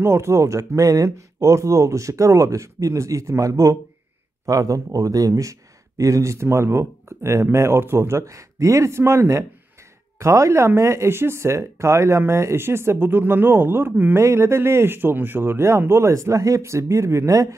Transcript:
Ortada olacak. M'nin ortada olduğu şıklar olabilir. Birinci ihtimal bu. Pardon, o değilmiş. Birinci ihtimal bu. M ortada olacak. Diğer ihtimal ne? K ile M eşitse, K ile M eşitse bu durumda ne olur? M ile de L eşit olmuş olur. Yani dolayısıyla hepsi birbirine